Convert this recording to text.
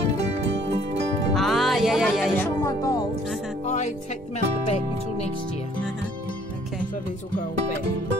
Ah, yeah. All my bulbs, I take them out the back until next year. Okay. So these will go all back.